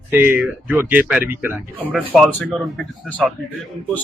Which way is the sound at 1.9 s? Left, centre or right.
Centre.